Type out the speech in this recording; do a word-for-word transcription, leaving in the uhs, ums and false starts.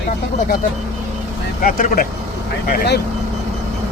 कातर कुठे? कातर कुठे?